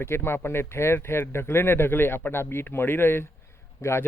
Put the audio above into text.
માર્કેટમાં આપણને ઠેર ઠેર, ઢગલે ને ઢગલે આપણને આ બીટ મળી રહે છે. ગાજર.